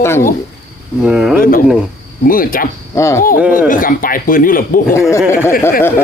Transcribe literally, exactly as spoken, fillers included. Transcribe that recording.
ตั้ง เออหนึ่ง มือจับ อ่า โอ้มือคือกำปลายปืนอยู่เหรอปุ๊บ